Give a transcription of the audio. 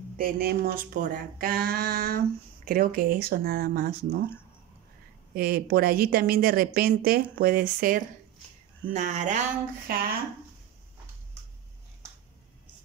Tenemos por acá, creo que eso nada más, ¿no? Por allí también de repente puede ser naranja.